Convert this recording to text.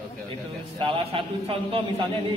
Itu salah satu contoh misalnya ini.